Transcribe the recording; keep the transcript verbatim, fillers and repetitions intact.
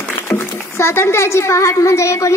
स्वातंत्र्याची पहाट म्हणजे एकोणीसशे.